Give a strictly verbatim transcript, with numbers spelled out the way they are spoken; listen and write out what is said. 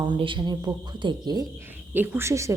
ফাউন্ডেশনের পক্ষ থেকে একুশে।